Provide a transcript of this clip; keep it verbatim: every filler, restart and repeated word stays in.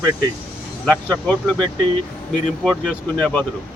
పెట్టి లక్ష కోట్లు పెట్టి మీరు ఇంపోర్ట్ చేసుకునే బదులు.